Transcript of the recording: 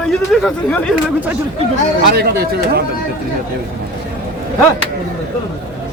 আরে এখান থেকে। হ্যাঁ।